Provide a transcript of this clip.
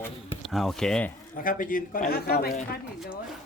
โอเค มาครับไปยืนก้อน ไปต่อเลย ก้อนหินโน้น